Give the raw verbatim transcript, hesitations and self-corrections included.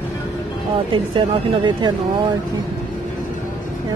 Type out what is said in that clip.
Ó, tem dezenove reais e noventa e nove centavos.